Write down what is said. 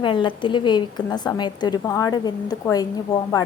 വെള്ളത്തിൽ വേവിക്കുന്ന സമയത്ത് ഒരുപാട് വെന്ത് കുഴഞ്ഞു പോകാൻ പാടില്ല.